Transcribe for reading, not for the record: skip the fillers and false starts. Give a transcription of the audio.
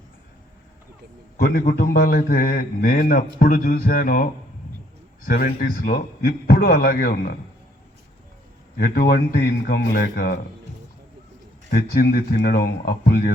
కొన్ని కుటుంబాలు అయితే నేను అప్పుడు చూశాను 70sలో, ఇప్పుడు అలాగే ఉన్నారు. ఎటువంటి ఇన్కమ్ లేక తెచ్చింది తినడం, అప్పులు.